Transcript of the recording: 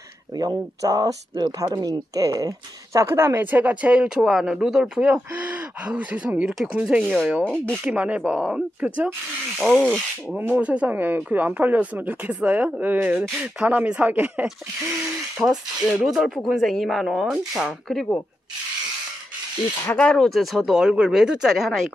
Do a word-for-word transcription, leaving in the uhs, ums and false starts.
영자 발음인께. 자, 그 다음에 제가 제일 좋아하는 루돌프요. 아우, 세상에 이렇게 군생이에요. 묻기만 해봐. 그죠? 어우, 어머 세상에. 그 안 팔렸으면 좋겠어요. 예, 다남이 사게. 더 루돌프 군생 이만 원. 자, 그리고 이 자가로즈 저도 얼굴 외두짜리 하나 있고.